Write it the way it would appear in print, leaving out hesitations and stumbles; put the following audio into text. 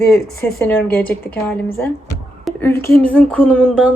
Sesleniyorum gelecekteki halimize. Ülkemizin konumundan.